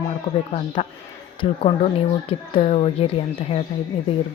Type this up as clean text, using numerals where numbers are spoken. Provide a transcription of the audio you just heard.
ಮಾಡ್ಕೋಬೇಕು ಅಂತ ತಿಳ್ಕೊಂಡು ನೀವು ಕಿತ್ತು ಒಗೀರಿ ಅಂತ ಹೇಳ್ತಾ ಇದು.